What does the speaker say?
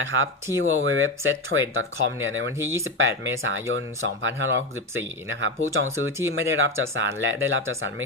นะครับที่ www.settrade.com เนี่ยในวันที่ 28 เมษายน 2564 นะครับผู้จองซื้อที่ไม่ได้รับจัดสรรและได้รับจัดสรรไม่